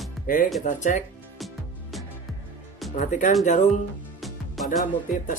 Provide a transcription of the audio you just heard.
Oke, kita cek. Perhatikan jarum pada multitester.